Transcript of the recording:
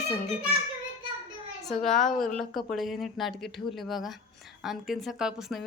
घेतलं, सगळं आवरलं, कपडे हे नीटनाटके ठेवले बघा. आणखीन सकाळपासून.